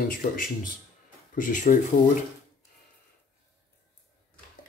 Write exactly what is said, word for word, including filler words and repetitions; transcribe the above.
Instructions, pretty straightforward.